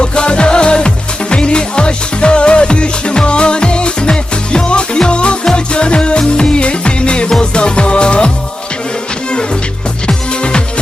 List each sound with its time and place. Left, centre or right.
0.0 s music: left
10.1 s music: left